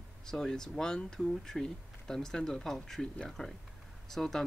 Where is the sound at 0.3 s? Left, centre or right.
Centre.